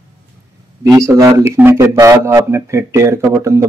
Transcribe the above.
20,000 लिखने के बाद आपने फिर टेयर का बटन।